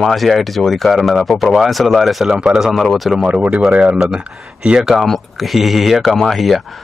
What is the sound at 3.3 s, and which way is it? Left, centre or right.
Speech, right.